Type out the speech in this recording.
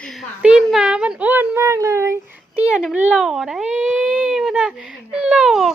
ตีนหมามันอ้วนมากเลย เตี้ยเนี่ยมันหล่อได้ มันนะหล่อ